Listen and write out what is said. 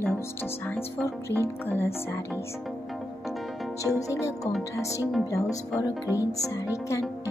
Blouse designs for green color sarees. Choosing a contrasting blouse for a green saree can